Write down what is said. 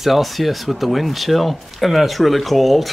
Celsius with the wind chill, and that's really cold.